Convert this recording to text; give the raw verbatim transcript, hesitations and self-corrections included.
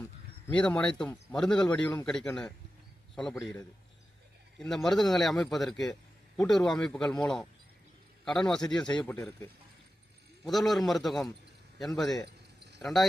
மீதம் அனைத்தும் மருந்துகள் வடிவிலும் கிடைக்கும்னு சொல்லப்படுகிறது. இந்த மருந்தகங்களை அமைப்பதற்கு கூட்டுறவு அமைப்புகள் மூலம் கடன் வசதியும் செய்யப்பட்டிருக்கு. முதல்வர் மருந்தகம் என்பது ரெண்டாயிரத்தி.